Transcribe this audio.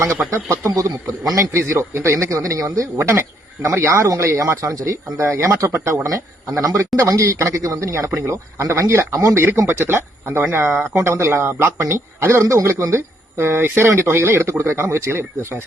வழங்கப்பட்ட 1930 1930 என்ற எண்ணுக்கு வந்து நீங்க வந்து உடனே இந்த மாதிரி யார் உங்களை ஏமாற்றினாலும் சரி, அந்த ஏமாற்றப்பட்ட உடனே அந்த நம்பருக்கு இந்த வங்கி கணக்குக்கு வந்து நீங்க அனுப்புறீங்களோ அந்த வங்கியில அமௌண்ட் இருக்கும் பட்சத்துல அந்த அக்கௌண்ட்டை வந்து பிளாக் பண்ணி அதுல இருந்து உங்களுக்கு வந்து சேர வேண்டிய தொகைகளை எடுத்து கொடுக்கறதுக்கான முயற்சிகளை எடுத்து.